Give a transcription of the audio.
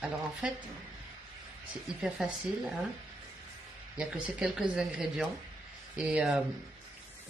Alors en fait, c'est hyper facile, hein. Il n'y a que ces quelques ingrédients. Et